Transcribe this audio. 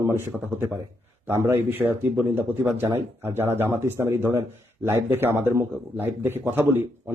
মানসিকতা হতে পারে? তো আমরা এই বিষয়ে তীব্র নিন্দা প্রতিবাদ জানাই। আর যারা জামাত ইসলামের এই ধরনের লাইভ দেখে আমাদের লাইভ দেখে কথা বলি।